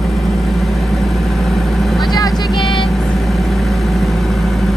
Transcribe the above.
Watch out, chickens!